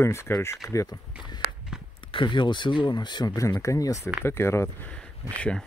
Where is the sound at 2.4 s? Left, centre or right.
Left.